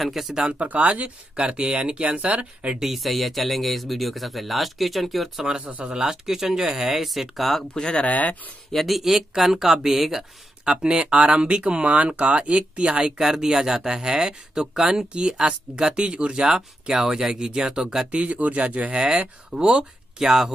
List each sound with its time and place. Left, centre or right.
0.0 s speech: centre
0.3 s speech: right
2.8 s speech: centre
5.6 s speech: right
5.9 s speech: centre
7.7 s speech: centre
8.0 s speech: left
8.7 s speech: centre
18.1 s speech: right; by 20.5 s centre